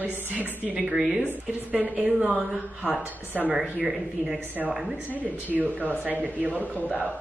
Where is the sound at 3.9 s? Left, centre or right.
Centre.